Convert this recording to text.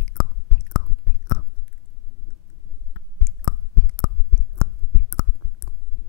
ペコペコ。